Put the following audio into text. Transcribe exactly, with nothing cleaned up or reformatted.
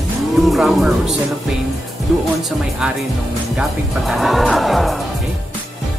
Yung wrapper or cellophane doon sa may-ari ng gaping pagdadala natin. Okay?